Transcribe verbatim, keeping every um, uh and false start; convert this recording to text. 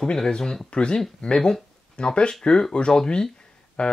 Trouver une raison plausible, mais bon, n'empêche qu'aujourd'hui,